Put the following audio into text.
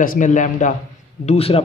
में लैम्डा, दूसरा।